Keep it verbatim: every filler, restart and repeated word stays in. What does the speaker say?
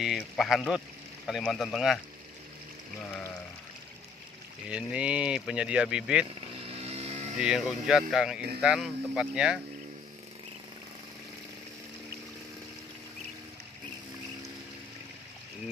Pahandut, Kalimantan Tengah. Nah, ini penyedia bibit di Runjat Karang Intan tempatnya.